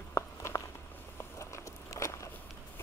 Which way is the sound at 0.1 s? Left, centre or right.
Left.